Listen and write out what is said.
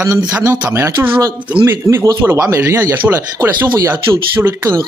他能怎么样？就是说没给我做的完美，人家也说了，过来修复一下，就修的更。